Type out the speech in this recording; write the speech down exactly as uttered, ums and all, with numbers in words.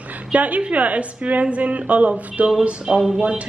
Now, if you are experiencing all of those unwanted